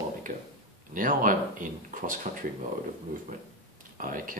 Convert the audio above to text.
Now I'm in cross-country mode of movement. I can.